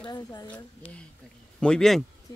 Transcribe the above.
Gracias a Dios. Muy bien.